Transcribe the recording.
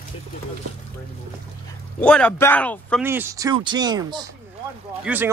What a battle from these two teams. Using